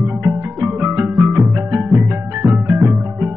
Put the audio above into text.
(no speech)